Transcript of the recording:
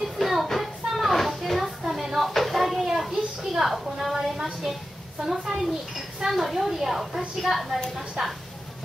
なお客様をもてなすための宴や儀式が行われまして、その際にたくさんの料理やお菓子が生まれました。